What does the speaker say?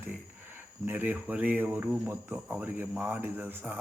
ನೆರೆಹೊರೆಯವರು ಮತ್ತು ಅವರಿಗೆ ಮಾಡಿದ ಸಹಾಯ.